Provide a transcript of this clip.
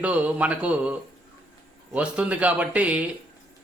మనకు వస్తుంది కాబట్టి.